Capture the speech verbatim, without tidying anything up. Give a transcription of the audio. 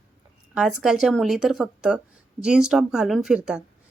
आजकालच्या मुली तर फक्त जीन्स टॉप घालून फिरतात.